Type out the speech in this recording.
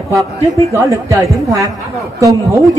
Phật trước biết rõ lịch trời thỉnh phạt cùng hữu.